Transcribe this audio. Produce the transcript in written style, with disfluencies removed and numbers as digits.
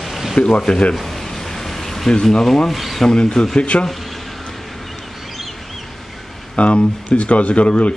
A bit like a head. Here's another one coming into the picture. These guys have got a really